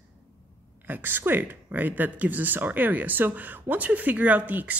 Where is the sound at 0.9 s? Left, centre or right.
Right.